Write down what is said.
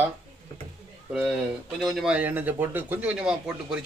ஒரு கொஞ்சம் கொஞ்சமாக எண்ணெய் போட்டு கொஞ்சம் கொஞ்சமாக போட்டு பொரிச்சு.